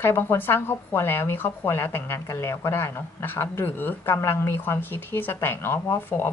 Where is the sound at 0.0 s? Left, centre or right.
Left.